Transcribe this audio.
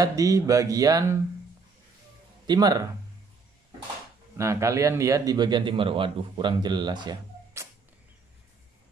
Di bagian timer. Nah, kalian lihat di bagian timer. Waduh, kurang jelas ya.